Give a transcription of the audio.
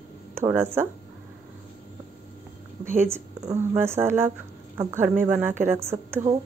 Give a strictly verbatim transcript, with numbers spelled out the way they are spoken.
थोड़ा सा भेज मसाला आप घर में बना के रख सकते हो।